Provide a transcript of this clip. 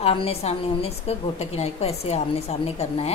आमने सामने हमने इसको गोटा किनारे को ऐसे आमने सामने करना है।